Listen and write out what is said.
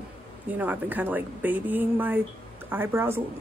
You know, I've been kind of like babying my eyebrows.